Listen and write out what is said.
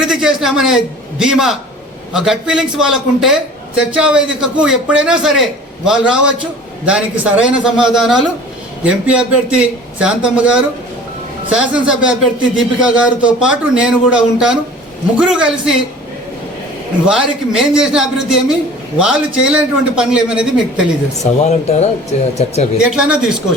అభివృద్ధి చేసినామనే ధీమా, ఆ గట్ ఫీలింగ్స్ వాళ్ళకుంటే చర్చా వేదికకు ఎప్పుడైనా సరే వాళ్ళు రావచ్చు. దానికి సరైన సమాధానాలు ఎంపీ అభ్యర్థి శాంతమ్మ గారు, శాసనసభ అభ్యర్థి దీపికా గారితో పాటు నేను కూడా ఉంటాను. ముగ్గురు కలిసి వారికి మేం చేసిన అభివృద్ధి ఏమి, వాళ్ళు చేయలేనటువంటి పనులు ఏమనేది మీకు తెలియజేస్తాను. సవాలంటారా, చర్చ ఎట్లయినా తీసుకోవచ్చు.